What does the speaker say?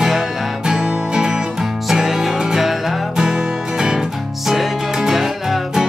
te alabo, Señor, te alabo, Señor, te alabo.